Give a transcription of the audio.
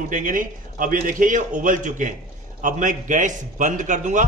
टूटेंगे नहीं। अब ये देखिए ये उबल चुके हैं। अब मैं गैस बंद कर दूंगा।